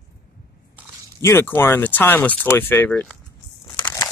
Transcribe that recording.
Unicorn, the timeless toy favorite.